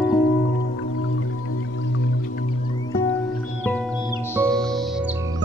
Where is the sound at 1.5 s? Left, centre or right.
Left.